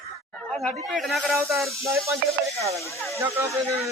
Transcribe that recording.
آ ساڈی بھیٹ نہ کراؤ تاں نالے 5 روپے چ کرا داں گے جاں کرا۔